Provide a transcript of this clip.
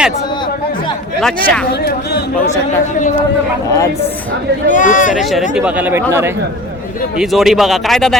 लक्षा पाहू शकता, आज खूप सारे शर्यती बघायला भेटणार आहे. ही जोडी बघा. काय दादा?